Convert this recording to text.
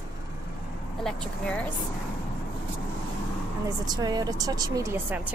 Electric mirrors. And there's a Toyota Touch Media Center.